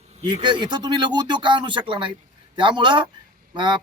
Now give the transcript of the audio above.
इथं तुम्ही लघु उद्योग का आणू शकला नाहीत? त्यामुळं.